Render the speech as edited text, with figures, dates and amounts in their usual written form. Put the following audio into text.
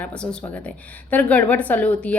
मनापासून स्वागत आहे. तर गडबड चालू होती.